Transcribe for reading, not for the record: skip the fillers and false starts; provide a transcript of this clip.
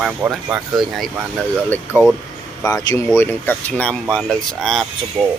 បងប្អូនណាបាទឃើញហើយបាទនៅលេខកូដបាទជាមួយនឹងទឹកឆ្នាំបាទនៅស្អាតសបោ។